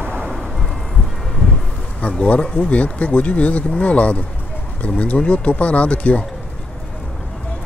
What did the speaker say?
Agora o vento pegou de vez aqui pro meu lado. Pelo menos onde eu tô parado aqui, ó.